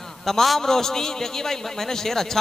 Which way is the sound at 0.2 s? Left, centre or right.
Centre.